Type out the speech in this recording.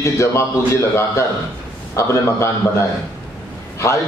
की जमा पूंजी लगाकर अपने मकान बनाए। हाई।